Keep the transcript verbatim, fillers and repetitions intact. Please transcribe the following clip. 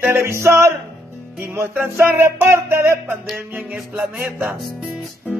Televisor y muestran su reporte de pandemia en el planeta.